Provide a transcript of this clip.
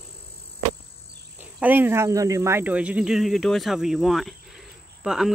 I think that's how I'm going to do my doors. You can do your doors however you want. But I'm